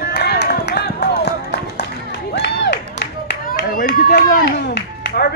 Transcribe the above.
Hey, way to get that run home.